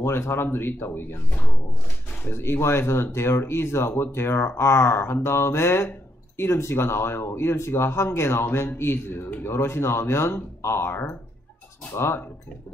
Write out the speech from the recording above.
공원에 사람들이 있다고 얘기하는 거죠. 그래서 이과에서는 there is하고 there are 한 다음에 이름씨가 나와요. 이름씨가 한 개 나오면 is, 여럿이 나오면 are. 맞습니까? 이렇게. 그